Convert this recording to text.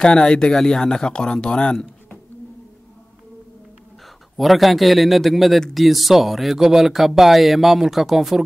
Kana ay dagaalyahana ka qoran doonaan. Wararkan ka helayna degmada Diinsoor ee gobolka Baay ee maamulka Koonfur.